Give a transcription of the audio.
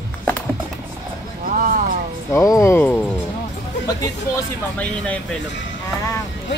Wow. Oh. Pag dito po kasi ma'am, mahihina yung belo. Ah, okay.